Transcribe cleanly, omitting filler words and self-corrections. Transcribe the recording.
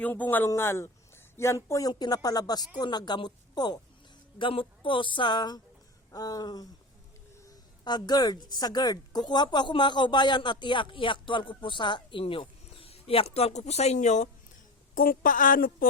Yung bungalngal. Yan po yung pinapalabas ko na gamot po. Gamot po sa GERD, sa GERD. Kukuha po ako, mga kaubayan, at i-actual ko po sa inyo. I-actual ko po sa inyo kung paano po.